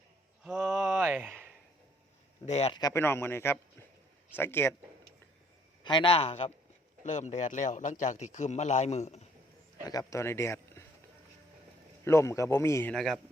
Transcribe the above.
เฮ้ย แดดครับพี่น้อง มื้อนี้ครับ สังเกตไฮ่นาครับ เริ่มแดดแล้ว หลังจากที่ครึ้มมาหลายมื้อนะครับ ตอนนี้แดด ลมก็บ่มีนะครับ